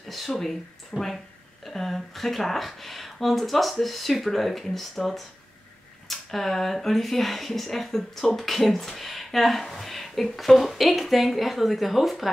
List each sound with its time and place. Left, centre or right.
0.1 s speech: centre